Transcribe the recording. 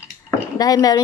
Dahil meron